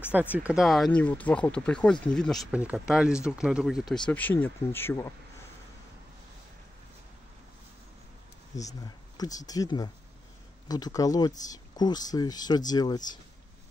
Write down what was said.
Кстати, когда они вот в охоту приходят, не видно, чтобы они катались друг на друге. То есть вообще нет ничего. Не знаю. Будет видно. Буду колоть курсы, все делать.